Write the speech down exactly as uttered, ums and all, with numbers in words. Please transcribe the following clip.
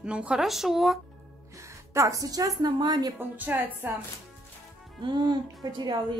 Ну, хорошо. Так, сейчас на маме получается... М-м, потеряла.